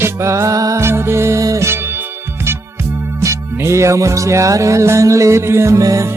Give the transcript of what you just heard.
ပါတယ်နေရောင်မဖြာတဲ့လမ်းကလေးတွင်မဲ့။